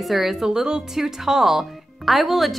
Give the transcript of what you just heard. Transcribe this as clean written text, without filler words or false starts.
Is a little too tall. I will adjust.